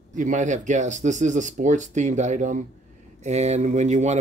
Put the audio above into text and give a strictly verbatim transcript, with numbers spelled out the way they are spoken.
You might have guessed, this is a sports themed item, and when you want to